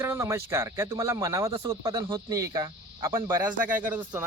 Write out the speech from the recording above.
मित्रांनो नमस्कार. काय तुम्हाला म्हणावं तसं उत्पादन होत नाही का? आपण बऱ्याचदा काय करत असतो ना.